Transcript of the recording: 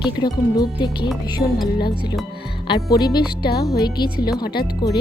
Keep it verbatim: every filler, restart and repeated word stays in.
এক এক রকম রূপ দেখে ভীষণ ভালো লাগছিল। আর পরিবেশটা হয়ে গিয়েছিল হঠাৎ করে।